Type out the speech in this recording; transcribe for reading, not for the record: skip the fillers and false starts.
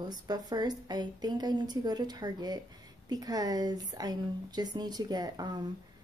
But first, I think I need to go to Target because I just need to get